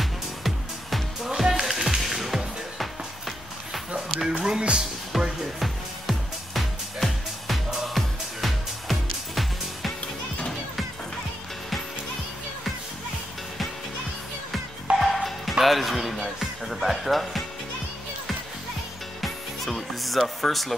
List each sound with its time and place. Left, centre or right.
0.0 s music: centre
1.3 s music: centre
1.6 s music: centre
4.2 s music: centre
4.6 s music: right
5.1 s music: centre
14.9 s music: right
15.6 s music: centre
19.9 s music: centre